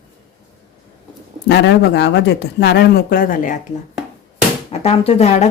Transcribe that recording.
नारळ बघा, आवाज येतो, नारळ मोकळा झालाय आतला. आता आमच्या झाडात.